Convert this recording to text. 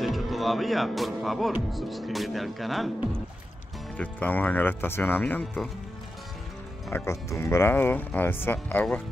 Hecho todavía, por favor, suscríbete al canal. Aquí estamos en el estacionamiento, acostumbrados a esas aguas.